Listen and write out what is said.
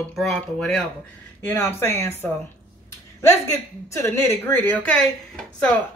Broth or whatever. You know what I'm saying? So let's get to the nitty gritty, okay? So